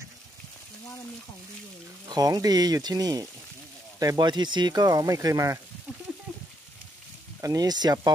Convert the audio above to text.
ว่ามันมีของดีอยู่ ของดีอยู่ที่นี่ แต่บอยทีซีก็ไม่เคยมา อันนี้เสียเปา